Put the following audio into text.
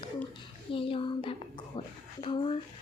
อย่ายอมแบบกด เพราะว่า